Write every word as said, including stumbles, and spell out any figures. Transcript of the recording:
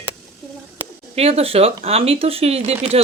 প্রিয় দর্শক, আমি তো সিরিজ দিয়ে পিঠা।